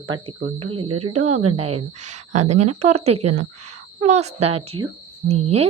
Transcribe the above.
പട്ടിക്കൂടിന്റെ ഉള്ളിലൊരു ഡോഗ് ഉണ്ടായിരുന്നു. അതിങ്ങനെ പുറത്തേക്ക് വന്നു. Was that you? നീയേ?